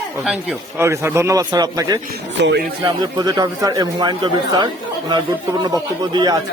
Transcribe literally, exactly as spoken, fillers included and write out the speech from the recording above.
Thank you. Okay sir, ধন্যবাদ sir আপনাকে। তো ইনি ছিলেন আমাদের project officer M Humayun Kabir sir. ওনার গুরুত্বপূর্ণ বক্তব্য দিয়ে আজকে।